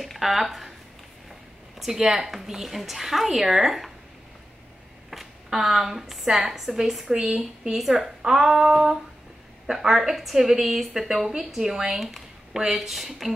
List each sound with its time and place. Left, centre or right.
0.0 s speech: centre
1.8 s a woman's voice: centre
5.1 s a woman's voice: centre